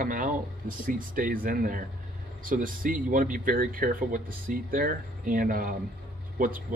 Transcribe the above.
Come out, the seat stays in there. So the seat, you want to be very careful with the seat there. And what's